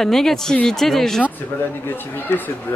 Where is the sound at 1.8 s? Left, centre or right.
Left.